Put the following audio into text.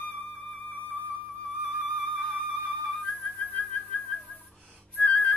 (no speech)